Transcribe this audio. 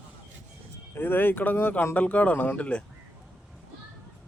ഇതേ ഈ കിടക്കുന്ന കണ്ടൽക്കാടാണ്, കണ്ടില്ലേ?